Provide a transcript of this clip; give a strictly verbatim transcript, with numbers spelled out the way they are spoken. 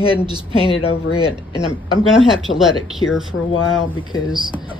Ahead and just painted over it, and I'm, I'm gonna have to let it cure for a while because